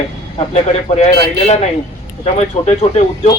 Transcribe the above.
आपल्याकडे पर्याय राहिलेला नाही. त्याच्यामुळे छोटे छोटे उद्योग.